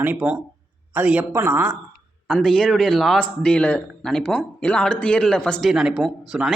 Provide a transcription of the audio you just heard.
நினைப்போம். அது எப்போனா அந்த இயருடைய லாஸ்ட் டேயில் நினைப்போம், இல்லை அடுத்த இயரில் ஃபஸ்ட் டே நினைப்போம். ஸோ.